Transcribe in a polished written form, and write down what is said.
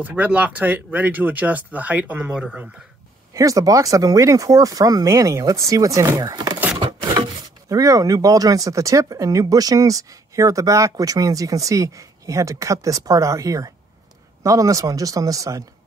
With red Loctite ready to adjust the height on the motorhome. Here's the box I've been waiting for from Manny. Let's see what's in here. There we go, new ball joints at the tip and new bushings here at the back, which means you can see he had to cut this part out here. Not on this one, just on this side.